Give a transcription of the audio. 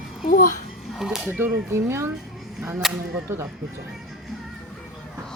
우와. 근데 되도록이면 안 하는 것도 나쁘지 않아.